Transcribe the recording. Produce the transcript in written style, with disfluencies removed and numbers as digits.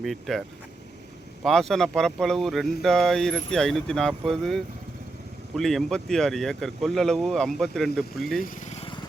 Metre. பாசன பரப்பளவு 2540.86 acre. கொள்ளளவு 52.